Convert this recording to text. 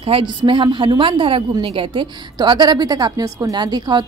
है जिसमें हम हनुमान धारा घूमने गए थे। तो अगर अभी तक आपने उसको ना देखा हो।